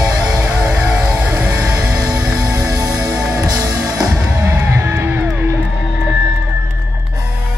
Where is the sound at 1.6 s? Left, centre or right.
Right.